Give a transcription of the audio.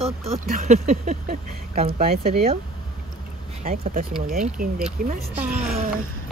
とっとっと。乾杯するよ。はい、今年も元気にできました。